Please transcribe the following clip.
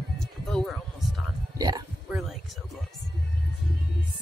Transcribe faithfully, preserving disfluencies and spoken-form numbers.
But we're almost done. Yeah. We're like so close.